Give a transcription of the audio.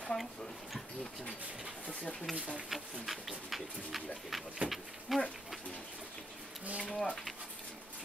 兄ちゃん、私はプリンター使ってたんですけど。はい。すごい。